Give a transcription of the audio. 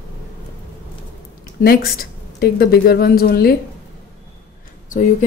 Next, take the bigger ones only. So you can